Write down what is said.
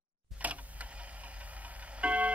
(no speech)